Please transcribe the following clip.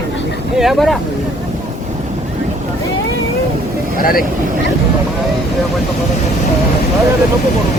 बरा. अरे. नको करू.